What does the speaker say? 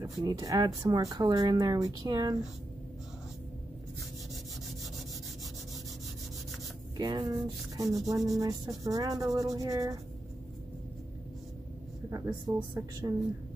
If we need to add some more color in there, we can. Again, just kind of blending my stuff around a little here. I got this little section.